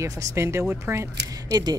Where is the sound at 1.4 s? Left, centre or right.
Right.